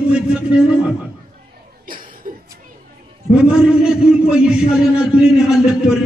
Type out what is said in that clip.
ዘንድ ፈቅደህ ነው አሉ። በባርነት ብንቆይ ይሻለናል ብለን አልነበር?